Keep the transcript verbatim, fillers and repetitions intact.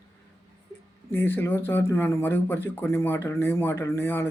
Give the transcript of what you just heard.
నీ సిలువ చాటున నన్ను మరుగుపరిచి కొన్ని మాటలు, నీ మాటలు, నీ ఆలోచన.